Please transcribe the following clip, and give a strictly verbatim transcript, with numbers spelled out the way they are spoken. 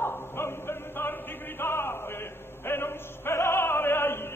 Non tentar di gridare e non sperare.